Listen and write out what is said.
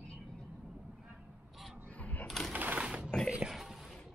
Hey.